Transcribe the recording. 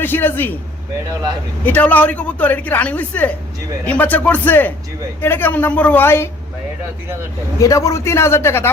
সিরাজি। এটাও লাহোরি কবুতর, এটা কি রানিং হইছে? জি ভাই। ডিম বাচ্চা করছে? জি ভাই। এটা কেমন দাম পড়বে ভাই? ভাই এটা 3000 টাকা। এটা পড়বে 3000 টাকা।